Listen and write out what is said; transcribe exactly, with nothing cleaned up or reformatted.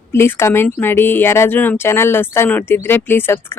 Please comment ಮಾಡಿ. ಯಾರಾದರೂ ನಮ್ಮ ಚಾನಲ್ ಹೊಸ್ದಾಗಿ ನೋಡ್ತಿದ್ರೆ ಪ್ಲೀಸ್ ಸಬ್ಸ್ಕ್ರೈಬ್.